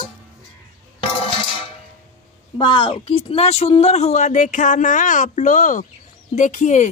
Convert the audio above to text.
वाह, कितना सुंदर हुआ, देखा ना आप लोग, देखिए।